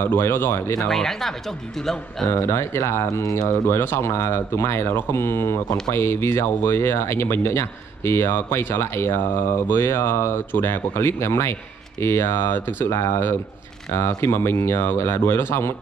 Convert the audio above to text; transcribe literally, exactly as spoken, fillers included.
Đuổi nó rồi nên là này đáng ra phải cho nghỉ từ lâu. Ờ, đấy, thế là đuổi nó xong là từ mai là nó không còn quay video với anh em mình nữa nha. Thì uh, quay trở lại uh, với uh, chủ đề của clip ngày hôm nay thì uh, thực sự là uh, khi mà mình uh, gọi là đuổi nó xong ấy,